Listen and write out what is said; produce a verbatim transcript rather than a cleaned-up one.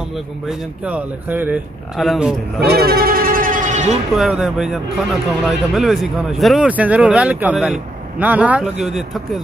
अस्सलाम भाईजान, क्या हाल है? खैर है? अल्हम्दुलिल्लाह। दूर तो आए होते हैं भाईजान, खाना खाना इधर मिल वैसी खाना? जरूर से जरूर, welcome welcome. ना ना। भूख लगी होती है, थके।